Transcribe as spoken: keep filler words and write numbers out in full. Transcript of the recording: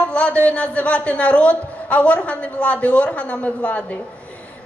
Владою називати народ, а органи влади органами влади.